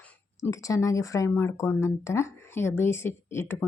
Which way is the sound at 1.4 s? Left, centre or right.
Left.